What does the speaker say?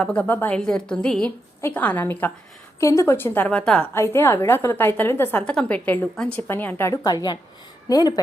గబగబా బయలుదేరుతుంది ఇక అనామిక. కిందకు వచ్చిన తర్వాత అయితే ఆ విడాకుల కాగితాల మీద సంతకం పెట్టేళ్ళు అని చెప్పని అంటాడు కళ్యాణ్. నేను.